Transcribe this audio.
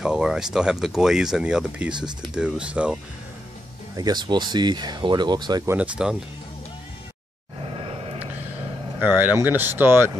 Color. I still have the glaze and the other pieces to do, so I guess we'll see what it looks like when it's done. Alright, I'm going to start